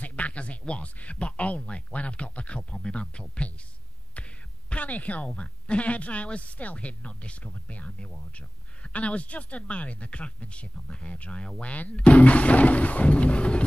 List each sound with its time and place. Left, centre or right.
0.0 s speech: left
4.6 s speech: left